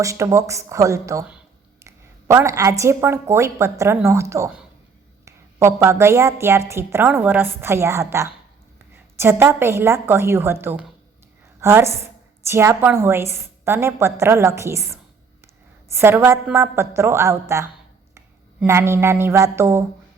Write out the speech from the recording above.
Postbox ખોલતો. પણ આજે પણ કોઈ પત્ર નહોતો. પપ્પા ગયા ત્યારથી 3 વરસ થયા હતા. જતાં પહેલાં કહ્યું હતું, "હર્ષ, જ્યાં પણ હોઈશ તને પત્ર લખીશ." શરૂઆતમાં પત્રો આવતા. નાની નાની વાતો.